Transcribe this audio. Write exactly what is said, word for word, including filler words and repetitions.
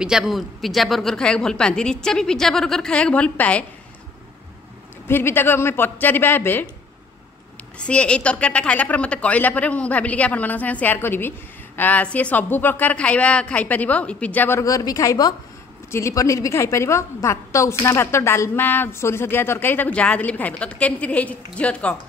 Pizza pizza burger ଖାଇବାକୁ ଭଲ ପାଆନ୍ତି। ରିଚା ବି ପିଜା ବର୍ଗର ଖାଇବାକୁ ଭଲ ପାଏ। ଫିର୍ ବି ତାକୁ ଆମେ ପଚାରିବା ଏବେ। ସିଏ ଏଇ ତରକାରୀଟା ଖାଇଲା ପରେ ମୋତେ କହିଲା ପରେ ମୁଁ ଭାବିଲି କି ଆପଣମାନଙ୍କ ସାଙ୍ଗେ ସେୟାର କରିବି। ସିଏ ସବୁ ପ୍ରକାର ଖାଇବା ଖାଇପାରିବ, ପିଜା ବର୍ଗର ବି ଖାଇବ, ଚିଲି ପନିର ବି ଖାଇପାରିବ, ଭାତ, ଉଷୁନା ଭାତ, ଡାଲମା, ସୋରିଷ ଦିଆ ତରକାରୀ, ତାକୁ ଯାହା ଦେଲେ ବି ଖାଇବ। ତତେ କେମିତି ହେଇଛି ଝିଅ କହ।